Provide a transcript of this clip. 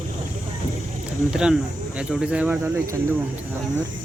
तर मित्रांनो, या जोडीचा व्यवहार चालू आहे चंदू भाऊंच्या नावावर.